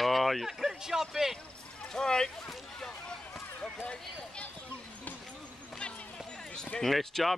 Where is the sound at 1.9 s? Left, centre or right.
Centre.